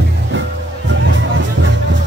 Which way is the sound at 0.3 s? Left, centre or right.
Right.